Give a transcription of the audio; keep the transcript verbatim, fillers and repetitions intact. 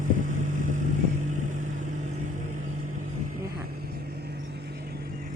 เนี่ยค่ะ